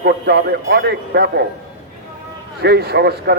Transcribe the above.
করতে হবে অনেক ব্যাপক। সেই সংস্কার।